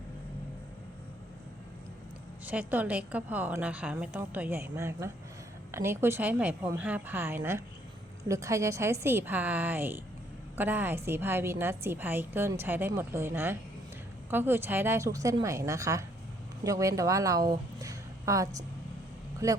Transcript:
ใช้ตัวเล็กก็พอนะคะ ไม่ต้องตัวใหญ่มากนะ อันนี้ครูใช้ไหมพรม5พายนะ หรือใครจะใช้4พาย ก็ได้4พายวีนัส4พายอีเกิลใช้ได้หมดเลยนะ ก็คือใช้ได้ทุกเส้นไหมนะคะ ยกเว้นแต่ว่าเรา เขาเรียก